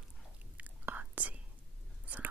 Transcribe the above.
Oggi sono.